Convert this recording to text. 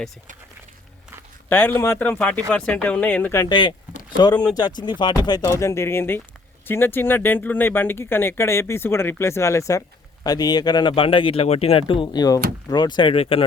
టైర్లు మాత్రం 40% ఉన్నాయి, ఎందుకంటే షోరూమ్ నుంచి వచ్చింది, 45,000 తిరిగింది. చిన్న చిన్న డెంట్లు ఉన్నాయి బండికి, కానీ ఎక్కడ ఏ పీస్ కూడా రిప్లేస్ కాలేదు సార్. అది ఎక్కడైనా బండకి ఇట్లా కొట్టినట్టు రోడ్ సైడ్ ఎక్కడ.